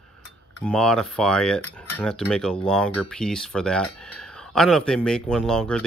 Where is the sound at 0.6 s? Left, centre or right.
Centre.